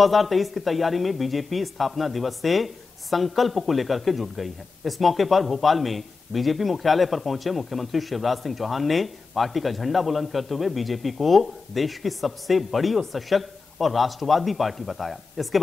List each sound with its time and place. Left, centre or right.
0.0 s speech: centre